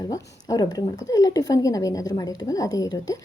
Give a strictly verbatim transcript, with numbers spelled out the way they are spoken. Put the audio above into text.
ಅವರೊಬ್ರಿಗೆ ಮಾಡ್ಕೋತಾರೆ. ಇಲ್ಲ ಟಿಫನ್ಗೆ ನಾವೇನಾದರೂ ಮಾಡಿರ್ತೀವಲ್ಲ, ಅದೇ ಇರುತ್ತೆ.